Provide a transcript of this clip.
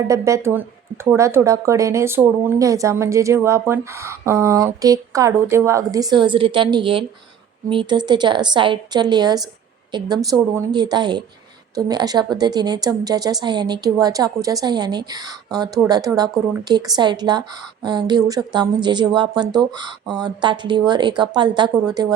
डब्यातून थोडा थोडा कडेने सोडवून घ्यायचा, म्हणजे जेव्हा आपण केक काढू तेव्हा अगदी सहजरित्या निघेल. मी इथंच त्याच्या साईडच्या लेयर्स एकदम सोडवून घेत आहे. तुम्ही अशा पद्धतीने चमच्याच्या साहाय्याने किंवा चाकूच्या साहाय्याने थोडा थोडा करून केक साईडला घेऊ शकता. म्हणजे जेव्हा आपण तो ताटलीवर एका पालथा करू तेव्हा.